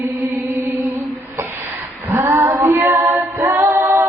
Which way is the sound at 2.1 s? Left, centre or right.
Right.